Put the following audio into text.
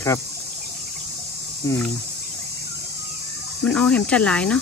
ครับ มันออกแหมจัดหลายเนาะ